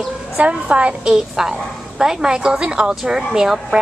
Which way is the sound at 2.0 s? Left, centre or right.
Centre.